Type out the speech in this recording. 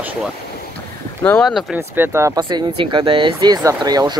Пошло. Ну и ладно, в принципе, это последний день, когда я здесь. Завтра я уже